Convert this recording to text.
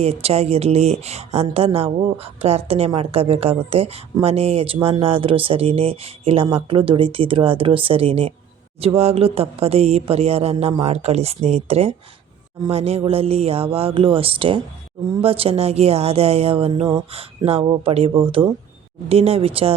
ಹೆಚ್ಚಾಗಿರಲಿ ಅಂತ ನಾವು ಪ್ರಾರ್ಥನೆ ಮಾಡ್ಕೋಬೇಕಾಗುತ್ತೆ. ಮನೆ ಯಜಮಾನಾದರೂ ಸರಿಯೇ, ಇಲ್ಲ ಮಕ್ಕಳು ದುಡಿತಿದ್ರು ಆದರೂ ಸರಿಯೇ. ನಿಜವಾಗ್ಲೂ ತಪ್ಪದೇ ಈ ಪರಿಹಾರನ ಮಾಡ್ಕೊಳ್ಳಿ ಸ್ನೇಹಿತರೆ. ನಮ್ಮ ಮನೆಗಳಲ್ಲಿ ಯಾವಾಗಲೂ ಅಷ್ಟೇ ತುಂಬ ಚೆನ್ನಾಗಿ ಆದಾಯವನ್ನು ನಾವು ಪಡಿಬಹುದು. ದುಡ್ಡಿನ ವಿಚಾರ.